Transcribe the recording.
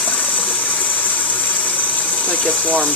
So it gets warm.